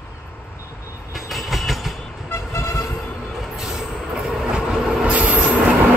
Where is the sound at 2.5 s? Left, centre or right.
Left.